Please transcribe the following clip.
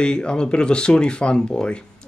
I'm a bit of a Sony fanboy.